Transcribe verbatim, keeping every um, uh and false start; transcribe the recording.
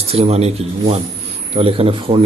Three মানে কি? One. তাহলে এখানে ফোর।